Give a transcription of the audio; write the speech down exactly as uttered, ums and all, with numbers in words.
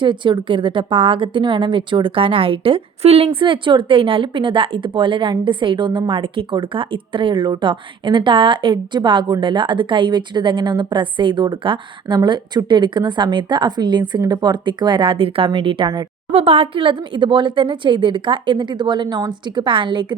വെച്ച് കൊടുക്കരുത് കേട്ടോ, പാകത്തിന് വേണം വെച്ച് കൊടുക്കാനായിട്ട്. ഫില്ലിങ്സ് വെച്ച് കൊടുത്തു കഴിഞ്ഞാൽ പിന്നെ ദാ ഇതുപോലെ രണ്ട് സൈഡും ഒന്ന് മടക്കി കൊടുക്കുക, ഇത്രയേ ഉള്ളൂ കേട്ടോ. എന്നിട്ട് ആ എഡ്ജ് ഭാഗം ഉണ്ടല്ലോ, അത് കൈ വെച്ചിട്ട് ഇതങ്ങനെ ഒന്ന് പ്രസ് ചെയ്ത് കൊടുക്കുക. നമ്മൾ ചുട്ടെടുക്കുന്ന സമയത്ത് ആ ഫില്ലിങ്സ് ഇങ്ങോട്ട് പുറത്തേക്ക് വരാതിരിക്കാൻ വേണ്ടിയിട്ടാണ്. അപ്പോൾ ബാക്കിയുള്ളതും ഇതുപോലെ തന്നെ ചെയ്തെടുക്കുക. എന്നിട്ട് ഇതുപോലെ നോൺ സ്റ്റിക്ക് പാനിലേക്ക്